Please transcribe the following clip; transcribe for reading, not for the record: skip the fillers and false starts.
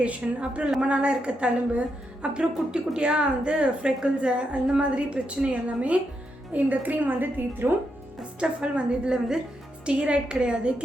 அப்புறம் ரொம்ப நாளாக இருக்க தழும்பு, அப்புறம் குட்டி குட்டியாக வந்து ஃப்ரெக்கிள்ஸு அந்த மாதிரி பிரச்சனை எல்லாமே இந்த க்ரீம் வந்து தீர்த்துரும். First of all வந்து இதில் வந்து ஸ்டீராய்ட் கிடையாது.